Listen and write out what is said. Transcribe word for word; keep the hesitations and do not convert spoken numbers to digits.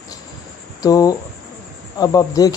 तो अब आप देख।